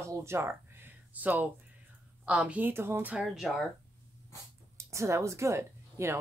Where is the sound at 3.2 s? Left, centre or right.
Centre.